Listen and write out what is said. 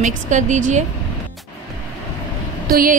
Mix कर दीजिए। तो ये